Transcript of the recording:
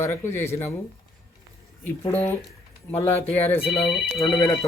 వరకు చేసినాము. ఇప్పుడు మళ్ళా టీఆర్ఎస్లో 2009.